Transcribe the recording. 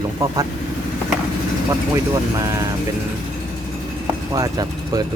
หลวงพ่อพัด วัดห้วยด้วนมาเป็น ว่าจะเปิด